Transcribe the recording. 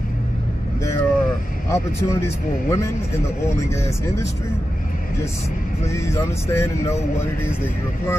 There are opportunities for women in the oil and gas industry. Just please understand and know what it is that you're applying.